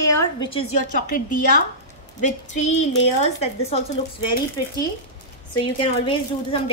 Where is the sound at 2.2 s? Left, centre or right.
Left.